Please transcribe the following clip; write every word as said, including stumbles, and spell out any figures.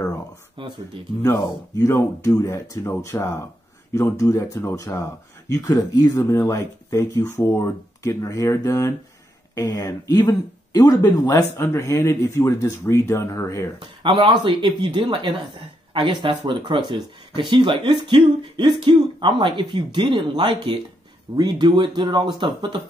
Off. That's ridiculous. No, you don't do that to no child. You don't do that to no child. You could have easily been like, thank you for getting her hair done. And even, it would have been less underhanded if you would have just redone her hair. I mean, honestly, if you didn't like, and I guess that's where the crux is, because she's like, it's cute, it's cute. I'm like, if you didn't like it, redo it, did it all this stuff. But the